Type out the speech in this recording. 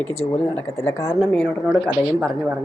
എനിക്ക് ജോലി നടക്കത്തില്ല. കാരണം മീനൂട്ടനോട് കഥയും പറഞ്ഞു.